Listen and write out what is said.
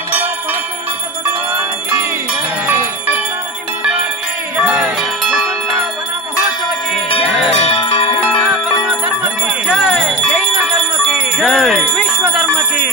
ವಿಶ್ವ ಧರ್ಮ.